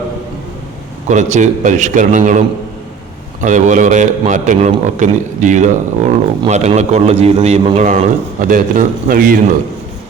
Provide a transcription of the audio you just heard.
കുറച്ച് പരിഷ്കരണങ്ങളും അതേപോലെ കുറേ മാറ്റങ്ങളും ഒക്കെ ജീവിത മാറ്റങ്ങളൊക്കെ ഉള്ള ജീവിത നിയമങ്ങളാണ് അദ്ദേഹത്തിന് നൽകിയിരുന്നത്.